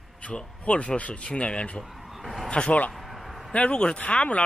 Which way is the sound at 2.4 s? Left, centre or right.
Left.